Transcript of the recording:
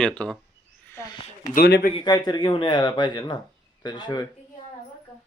येतो. दोन्हीपैकी काहीतरी घेऊन यायला पाहिजे ना त्याच्याशिवाय. तेही आणा बरं का.